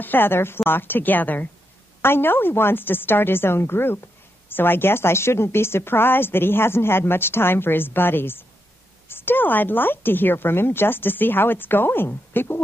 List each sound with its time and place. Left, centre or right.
0.0 s a woman's voice: left
2.0 s a woman's voice: left